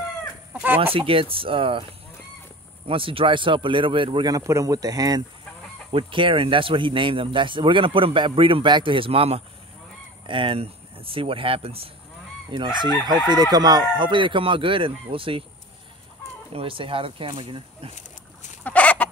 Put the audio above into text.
Once he dries up a little bit, we're gonna put him with the hen, with Karen. That's what he named them. We're gonna put him back, breed him back to his mama, and see what happens. You know, see. Hopefully they come out. Hopefully they come out good, and we'll see. Anyway, say hi to the camera, Junior.